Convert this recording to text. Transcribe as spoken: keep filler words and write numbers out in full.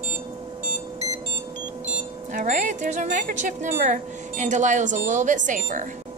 All right, there's our microchip number, and Delilah's a little bit safer.